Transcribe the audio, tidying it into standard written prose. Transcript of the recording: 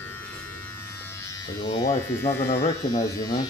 But your wife is not going to recognize you, man.